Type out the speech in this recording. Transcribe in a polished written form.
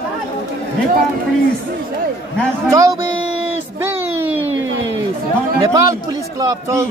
Nepal police 24-20 Nepal police club.